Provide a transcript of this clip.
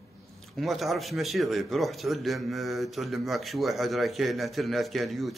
وما تعرفش ماشي عيب، روح تعلم، تعلم معك شي واحد، راه كاين الإنترنت، كاين اليوتيوب.